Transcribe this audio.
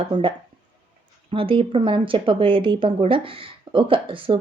కాకుండా అది ఇప్పుడు మనం చెప్పబోయే దీపం కూడా ఒక.